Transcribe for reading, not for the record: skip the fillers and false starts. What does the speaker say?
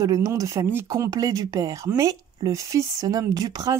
Le nom de famille complet du père, mais le fils se nomme Dupraz.